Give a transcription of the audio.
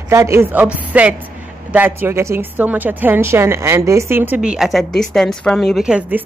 that is upset that you're getting so much attention, and they seem to be at a distance from you because this